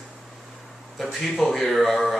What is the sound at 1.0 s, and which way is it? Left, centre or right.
Speech, centre.